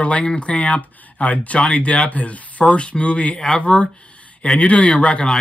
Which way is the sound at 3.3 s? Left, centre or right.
Centre.